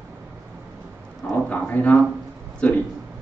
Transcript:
好，打开它，这里。